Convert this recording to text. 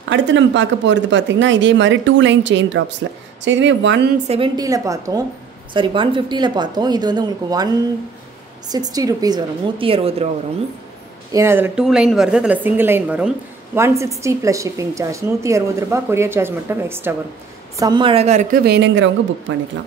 அடுத்து நம்ம பார்க்க போகிறது பார்த்திங்கன்னா இதே மாதிரி 2 லைன் செயின் ட்ராப்ஸில். ஸோ இதுவே 170ல் பார்த்தோம், சாரி 150ல் பார்த்தோம். இது வந்து உங்களுக்கு 160 ருபீஸ் வரும், 160 ரூபா வரும். ஏன்னா அதில் 2 லைன் வருது, அதில் சிங்கிள் லைன் வரும். 160 plus shipping charge, 160 ரூபா கொரியர் சார்ஜ் மட்டும் எக்ஸ்ட்ரா வரும். செம்ம அழகாக இருக்குது, வேணுங்கிறவங்க புக் பண்ணிக்கலாம்.